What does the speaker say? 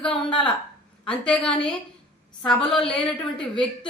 ఉండాల. అంతేగాని సభలో లేనటువంటి వ్యక్తులు.